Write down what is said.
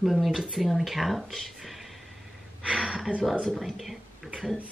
when we're just sitting on the couch, as well as a blanket, because